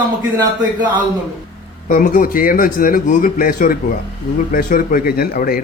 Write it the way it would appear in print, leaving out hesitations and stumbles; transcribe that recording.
നമുക്ക് ഇതിനകത്തേക്ക് ആകുന്നുള്ളൂ. അപ്പോൾ നമുക്ക് ചെയ്യേണ്ടത് വെച്ചാൽ ഗൂഗിൾ പ്ലേ സ്റ്റോറിൽ പോവുക. ഗൂഗിൾ പ്ലേ സ്റ്റോറിൽ പോയി കഴിഞ്ഞാൽ അവിടെ.